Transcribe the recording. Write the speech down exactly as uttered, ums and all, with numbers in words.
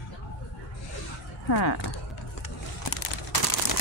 Huh.